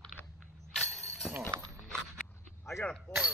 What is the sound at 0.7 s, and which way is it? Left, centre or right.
Music, centre.